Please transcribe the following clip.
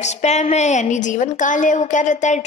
Span है यानी जीवन काल है वो क्या रहता है?